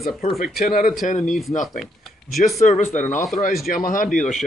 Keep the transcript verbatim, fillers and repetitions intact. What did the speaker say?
Is a perfect ten out of ten and needs nothing. Just serviced at an authorized Yamaha dealership.